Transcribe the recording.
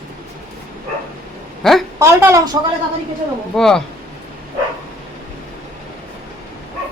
হ্যাঁ, পাল্টালাম, সকালে তাড়াতাড়ি কেচে দেবো। বাহ।